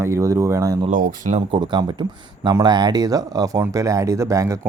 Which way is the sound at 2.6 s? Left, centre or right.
Right.